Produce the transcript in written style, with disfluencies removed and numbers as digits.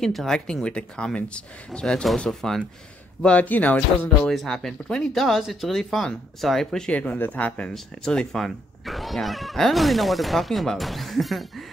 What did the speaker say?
Interacting with the comments, so that's also fun. But, you know, it doesn't always happen. But when it does, it's really fun. So I appreciate when that happens. It's really fun. Yeah, I don't really know what I'm talking about.